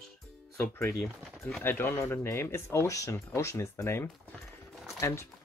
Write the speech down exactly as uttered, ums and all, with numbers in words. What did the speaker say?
So pretty. And I don't know the name. It's Ocean. Ocean is the name. And